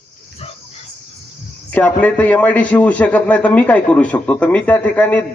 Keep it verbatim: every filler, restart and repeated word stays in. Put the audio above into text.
की आपल्या इथं M I D C होऊ शकत नाही तर मी काय करू शकतो? तर मी त्या ठिकाणी.